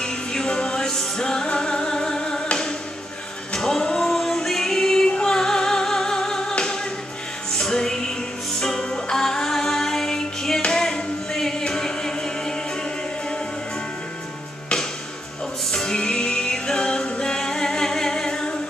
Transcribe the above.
Your Son, Holy One, slain so I can live. Oh, see the Lamb.